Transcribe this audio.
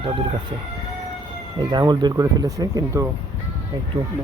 দাদুর কাছে। এই যে আঙুল বের করে ফেলেছে, কিন্তু একটু।